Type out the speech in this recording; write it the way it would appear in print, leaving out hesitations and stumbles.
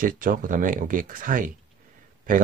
했죠. 그 다음에 여기 그 사이.